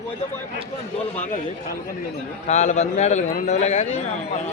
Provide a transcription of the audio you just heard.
కాళ్ళ బంద్ మేడలు కానీ ఉండవులే కానీ.